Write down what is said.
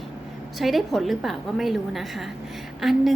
ใช้ได้ผลหรือเปล่าก็ไม่รู้นะคะ อันนึง